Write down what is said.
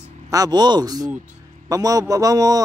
Ah, box. Luto. Vamos.